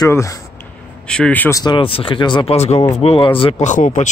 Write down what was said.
Еще стараться, хотя запас голов был, а за плохого.